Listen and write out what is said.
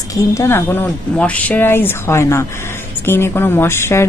স্কিনটা না কোনো ময়শ্চারাইজ হয় না, স্কিনে কোনো ময়শ্চার।